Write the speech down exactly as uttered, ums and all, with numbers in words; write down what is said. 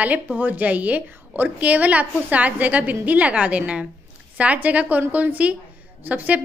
पहुंच जाइए और केवल आपको सात जगह बिंदी लगा देना है। सात जगह कौन कौन सी? सबसे।